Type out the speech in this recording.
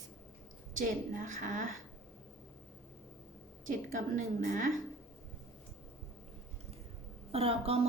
7 นะคะ 7 กับ 1 นะ เราก็มา